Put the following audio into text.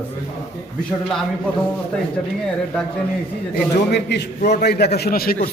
বিষয়টা হলো আমি প্রথম অবস্থায় স্টার্টিংয়ে এর ডাক দিয়ে নিয়েছি যে এই জমির কি পুরোটাই দেখাশোনা সে করছে?